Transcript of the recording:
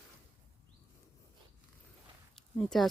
นี่จ้ะ